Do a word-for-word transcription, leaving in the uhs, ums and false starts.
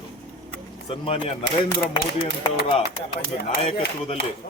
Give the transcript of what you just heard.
ಸನ್ಮಾನ್ಯ ನರೇಂದ್ರ ಮೋದಿ ಅಂತವರ ಒಂದು ನಾಯಕತ್ವದಲ್ಲಿ.